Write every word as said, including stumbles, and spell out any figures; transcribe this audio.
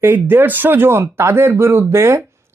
এই দেড়শো জন তাদের বিরুদ্ধে।